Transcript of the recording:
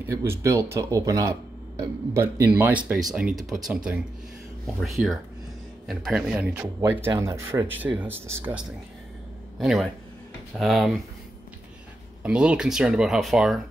It was built to open up, but in my space, I need to put something over here. And apparently I need to wipe down that fridge too. That's disgusting. Anyway, I'm a little concerned about how far